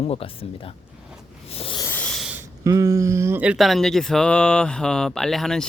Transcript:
것 같습니다. 일단은 여기서 빨래하는.